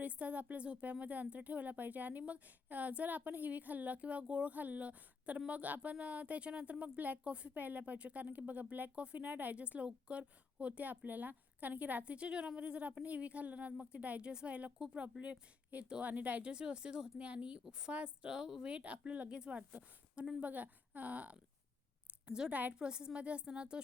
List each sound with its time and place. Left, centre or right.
0.0 s a woman's voice: right
16.4 s a woman's voice: centre
22.3 s a woman's voice: centre